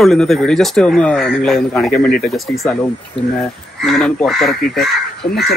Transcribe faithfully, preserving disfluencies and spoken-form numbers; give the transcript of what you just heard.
ഉള്ളൂ ഇന്നത്തെ video. Just ഒന്ന് നിങ്ങളെ ഒന്ന് കാണിക്കാൻ വേണ്ടിയിട്ട് ജസ്റ്റ് ഈ സ്ഥലവും പിന്നെ ഇങ്ങനെ ഒന്ന് പുറത്തിറക്കിയിട്ട് ഒന്ന്.